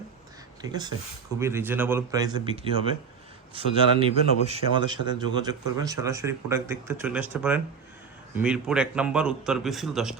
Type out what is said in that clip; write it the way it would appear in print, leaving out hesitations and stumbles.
ঠিক আছে, খুবই রিজনেবল প্রাইসে বিক্রি হবে। সো যারা নেবেন অবশ্যই আমাদের সাথে যোগাযোগ করবেন, সরাসরি প্রোডাক্ট দেখতে চলে আসতে পারেন মিরপুর 1 নম্বর, উত্তর বিসিল 10।